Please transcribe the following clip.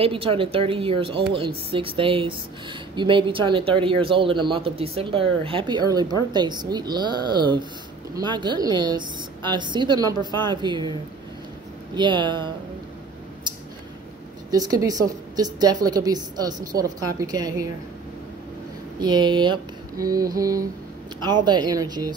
May be turning 30 years old in 6 days. You may be turning 30 years old in the month of December. Happy early birthday, sweet love. My goodness. I see the number 5 here. Yeah. This could be some, this definitely could be some sort of copycat here. Yep. Mm-hmm. All that energy.